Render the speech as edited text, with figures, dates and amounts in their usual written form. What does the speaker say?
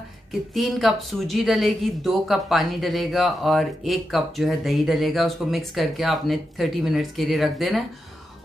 कि 3 कप सूजी डलेगी, 2 कप पानी डलेगा और 1 कप जो है दही डलेगा। उसको मिक्स करके आपने 30 मिनट्स के लिए रख देना है।